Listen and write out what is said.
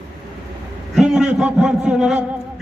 Cumhuriyet Halk Partisi olarak.